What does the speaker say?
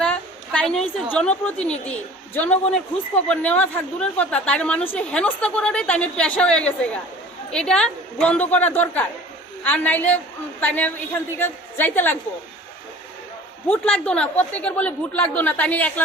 তাই হয়েছে জনপ্রতিনিধি, জনগণের খোঁজ খবর নেওয়া থাক দূরের কথা, তাই মানুষের হেনস্থা করাটাই তাই পেশা হয়ে গেছে গা। এটা বন্ধ করা দরকার, আর নাইলে তাই এখান থেকে যাইতে লাগবো। ভোট লাগতো না, প্রত্যেকের বলে ভোট লাগতো না, তাই একলা।